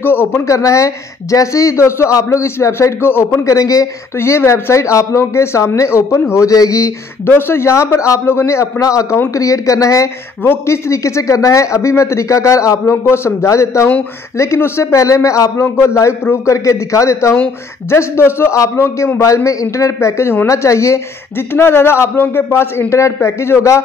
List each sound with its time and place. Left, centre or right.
0.0 s speech: left
0.3 s a man's voice: left
4.2 s a man's voice: left
6.4 s a man's voice: left
7.2 s a man's voice: left
10.4 s a man's voice: left
13.0 s a man's voice: left
15.6 s a man's voice: left
19.1 s a man's voice: left
21.5 s a man's voice: left